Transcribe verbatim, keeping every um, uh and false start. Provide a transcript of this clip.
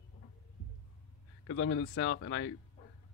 'Cause I'm in the South and I.